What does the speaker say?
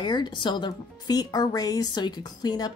So the feet are raised so you could clean up.